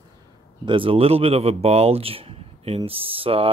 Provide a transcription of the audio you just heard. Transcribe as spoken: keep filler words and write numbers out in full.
There's a little bit of a bulge inside.